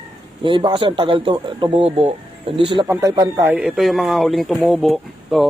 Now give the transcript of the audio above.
Yung iba kasi ang tagal tumubo. Hindi sila pantay-pantay. Ito yung mga huling tumubo. Ito.